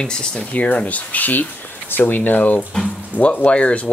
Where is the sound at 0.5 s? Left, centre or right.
Left.